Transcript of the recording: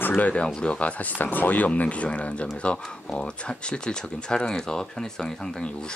블러에 대한 우려가 사실상 거의 없는 기종이라는 점에서 실질적인 촬영에서 편의성이 상당히 우수.